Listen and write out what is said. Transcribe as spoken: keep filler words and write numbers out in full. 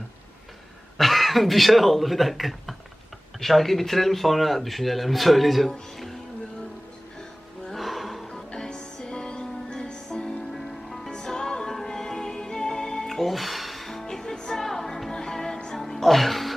Bir şey oldu, bir dakika. Şarkıyı bitirelim, sonra düşüncelerimi söyleyeceğim. Of. Ah.